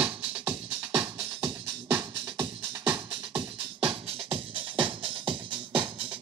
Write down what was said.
(no speech)